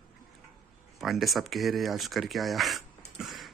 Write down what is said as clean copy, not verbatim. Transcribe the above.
पांडे साहब कह रहे आज करके आया।